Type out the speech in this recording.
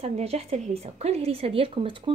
النجاح تاع الهريسه. وكان الهريسه ديالكم ما تكون.